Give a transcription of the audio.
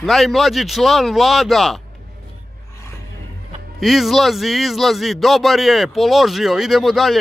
Najmlađi član Vlada. Izlazi, izlazi, dobar je, položio, idemo dalje.